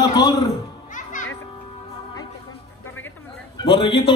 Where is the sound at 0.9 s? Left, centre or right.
Left.